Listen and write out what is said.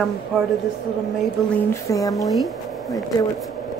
I'm part of this little Maybelline family. Right there with